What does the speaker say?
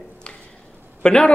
But not